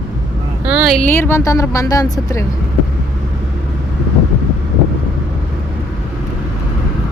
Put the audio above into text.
ಹಾಂ, ಇಲ್ಲಿ ನೀರು ಬಂತಂದ್ರೆ ಬಂದ ಅನ್ಸತ್ರಿ ಇದು.